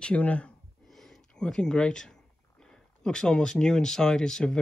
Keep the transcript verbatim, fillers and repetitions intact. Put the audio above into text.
Tuner, working great. Looks almost new inside. It's a very